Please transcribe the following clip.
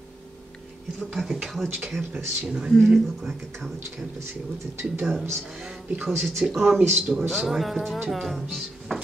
It looked like a college campus, you know. I made it look like a college campus here with the two doves, because it's an army store, so I put the two doves.